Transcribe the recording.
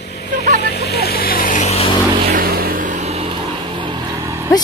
Wis.